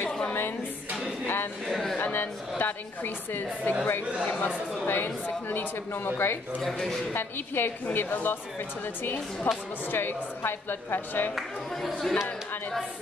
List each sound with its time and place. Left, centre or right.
0.3 s speech: left
1.7 s speech: centre
2.0 s a woman's voice: left
4.8 s speech: left
6.6 s speech: centre
7.2 s a woman's voice: left
11.7 s speech: centre